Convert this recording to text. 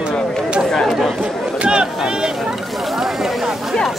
Yeah.